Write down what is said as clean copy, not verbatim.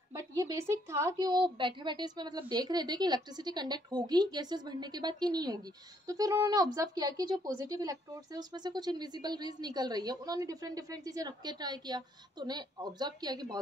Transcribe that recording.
But ये basic था कि वो बैठे बैठे इसमें मतलब देख रहे थे कि इलेक्ट्रिसिटी कंडक्ट होगी गैसेस भरने के बाद कि नहीं होगी। तो फिर उन्होंने ऑब्जर्व किया कि जो पॉजिटिव इलेक्ट्रोड्स है उसमें से कुछ इनविजिबल रेज निकल रही है। उन्होंने डिफरेंट डिफरेंट चीज़ें रख के ट्राई किया, तो उन्हें ऑब्जर्व किया कि बहुत।